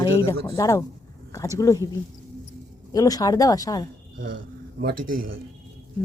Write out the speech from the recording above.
আর এই দেখো, দাঁড়াও, গাছগুলো হেভি। এগুলো সার দেওয়া, সার? হ্যাঁ, মাটিতেই হয়।